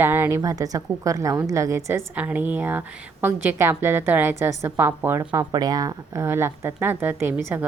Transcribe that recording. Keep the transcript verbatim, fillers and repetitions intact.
डाळ आणि भाताचा कुकर लावून लगेचच. आणि मग जे काय आपल्याला तळायचं असतं, पापड पापड्या लागतात ना, तर ते मी सगळं.